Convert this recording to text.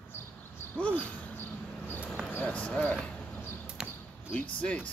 Whew. Yes, sir. Week 6.